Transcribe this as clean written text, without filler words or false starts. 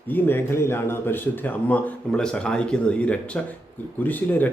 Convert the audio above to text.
ഈ മേഖലയിലാണ് പരിശുദ്ധ അമ്മ നമ്മളെ സഹായിക്കുന്നത്. ഈ രക്ഷ, കുരിശിലെ.